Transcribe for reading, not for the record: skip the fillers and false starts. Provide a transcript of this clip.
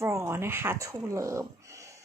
For นะคะ to love.